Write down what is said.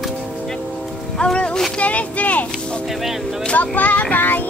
Ahora ustedes tres. Ok, ven. Papá, bye.